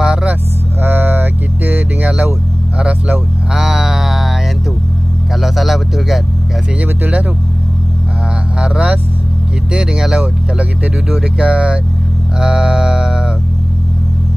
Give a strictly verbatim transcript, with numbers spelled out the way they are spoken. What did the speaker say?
Paras uh, kita dengan laut, aras laut. Ah, yang tu. Kalau salah betul kan? Rasanya betul dah tu. Ah, aras kita dengan laut. Kalau kita duduk dekat uh,